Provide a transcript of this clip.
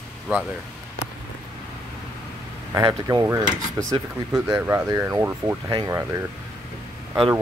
Right there. I have to come over here and specifically put that right there in order for it to hang right there.